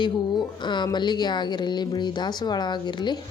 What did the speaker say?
ಹೂವು ಮಲ್ಲಿಗೆ ಆಗಿರಲಿ, ಬಿಳಿ ದಾಸವಾಳ ಆಗಿರಲಿ.